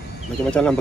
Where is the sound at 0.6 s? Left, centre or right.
Centre.